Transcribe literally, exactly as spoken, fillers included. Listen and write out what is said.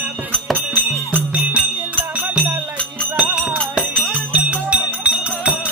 இல்லாமல் தலைகிறாய்.